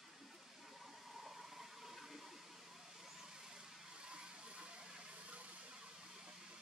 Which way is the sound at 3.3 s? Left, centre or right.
Centre.